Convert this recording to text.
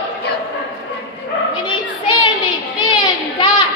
We need Sandy, Finn, Dot,